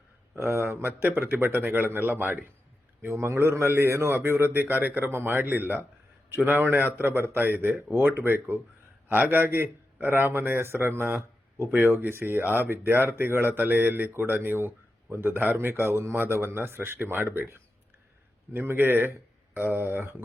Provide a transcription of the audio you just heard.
ಮತ್ತೆ ಪ್ರತಿಭಟನೆಗಳನ್ನೆಲ್ಲ ಮಾಡಿ. ನೀವು ಮಂಗಳೂರಿನಲ್ಲಿ ಏನೂ ಅಭಿವೃದ್ಧಿ ಕಾರ್ಯಕ್ರಮ ಮಾಡಲಿಲ್ಲ, ಚುನಾವಣೆ ಹತ್ರ ಬರ್ತಾ ಇದೆ, ವೋಟ್ ಬೇಕು, ಹಾಗಾಗಿ ರಾಮನ ಹೆಸರನ್ನ ಉಪಯೋಗಿಸಿ ಆ ವಿದ್ಯಾರ್ಥಿಗಳ ತಲೆಯಲ್ಲಿ ಕೂಡ ನೀವು ಒಂದು ಧಾರ್ಮಿಕ ಉನ್ಮಾದವನ್ನ ಸೃಷ್ಟಿ ಮಾಡಬೇಡಿ. ನಿಮಗೆ.